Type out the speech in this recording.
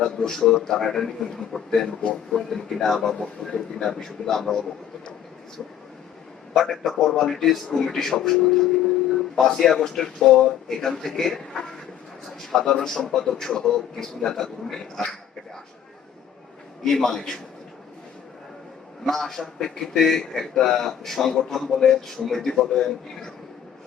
দোসর তারা এটা নিয়ন্ত্রণ করতেন, ভোট করতেন কিনা বা ভোট হতো কিনা বিষয়গুলো আমরা অবগত না অনেক কিছু, বাট একটা ফর্মালিটিস কমিটি সবসময় থাকে। 5ই আগস্টের পর এখান থেকে সাধারণ সম্পাদক সহ কিছু নেতাকর্মী আর মার্কেটে আসেন এই মালিক সমিতির না আসার প্রেক্ষিতে একটা সংগঠন বলেন, সমিতি বলেন।